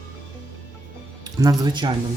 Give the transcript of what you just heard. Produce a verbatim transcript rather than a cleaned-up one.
Надзвичайно.